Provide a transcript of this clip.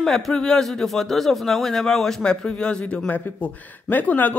My previous video, for those of una wey never watch my previous video, my people, make una go.